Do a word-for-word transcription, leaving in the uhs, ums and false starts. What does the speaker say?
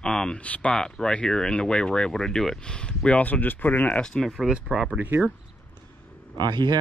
um, spot right here and the way we're able to do it. We also just put in an estimate for this property here. Uh, he has.